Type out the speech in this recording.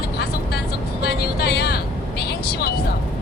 과속 단속 구간이오다야. 맹심 없어.